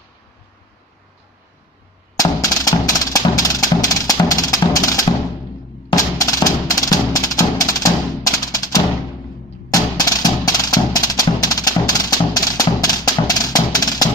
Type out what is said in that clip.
(no speech)